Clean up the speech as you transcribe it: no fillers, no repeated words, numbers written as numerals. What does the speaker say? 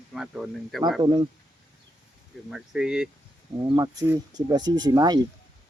มาตัวหนึ่งแต่ว่า มาตัวหนึ่ง คือมักซี โอ้มักสี่คิดว่าสี่สิมาอีก